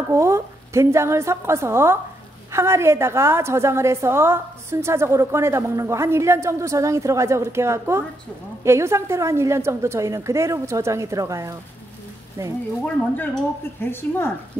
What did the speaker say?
하고 된장을 섞어서 항아리에다가 저장을 해서 순차적으로 꺼내다 먹는 거 한 1년 정도 저장이 들어가죠. 그렇게 해갖고. 그렇죠. 예, 이 상태로 한 1년 정도 저희는 그대로 저장이 들어가요. 네. 요걸 먼저 이렇게 개시면.